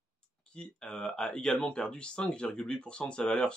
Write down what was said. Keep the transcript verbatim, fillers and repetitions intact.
qui euh, a également perdu cinq virgule huit pour cent de sa valeur.